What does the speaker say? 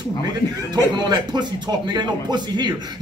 Nigga. Talking all that pussy talk, nigga. Ain't no pussy here.